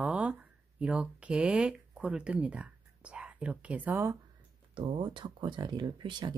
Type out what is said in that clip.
이렇게 코를 뜹니다. 자, 이렇게 해서 또 첫 코 자리를 표시하겠습니다.